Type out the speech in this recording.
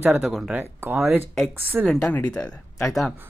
ವಿಚಾರ ತಗೊಂಡ್ರೆ ಕಾಲೇಜ್ ಎಕ್ಸಲೆಂಟಾಗಿ ನಡೀತಾ ಇದೆ, ಆಯಿತಾ.